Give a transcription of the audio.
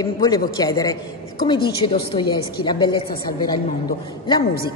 Volevo chiedere, come dice Dostoevskij, la bellezza salverà il mondo, la musica.